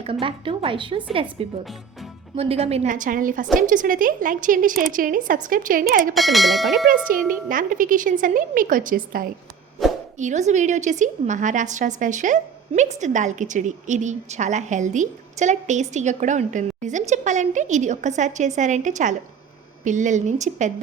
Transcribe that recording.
Welcome back to Vaishu's recipe book. ముందుగా మీరు నా ఛానల్ని ఫస్ట్ టైం చూసినట్లయితే లైక్ చేయండి, షేర్ చేయండి, సబ్స్క్రైబ్ చేయండి, అలాగే పక్కన బెల్ ఐకాన్ని ప్రెస్ చేయండి. నా నోటిఫికేషన్స్ అన్నీ మీకు వచ్చేస్తాయి. ఈరోజు వీడియో వచ్చేసి మహారాష్ట్ర స్పెషల్ మిక్స్డ్ దాల్ కిచడి. ఇది చాలా హెల్దీ, చాలా టేస్టీగా కూడా ఉంటుంది. నిజం చెప్పాలంటే ఇది ఒక్కసారి చేశారంటే చాలు, పిల్లల నుంచి పెద్ద